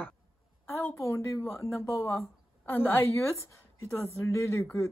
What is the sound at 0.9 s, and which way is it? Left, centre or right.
Speech, left.